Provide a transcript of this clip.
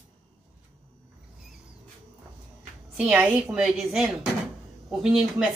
Sim, aí, como eu ia dizendo, os meninos começam.